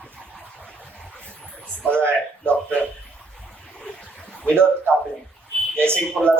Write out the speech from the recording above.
माझा डॉक्टर विनोद कांबळे जयसिंगपूरला.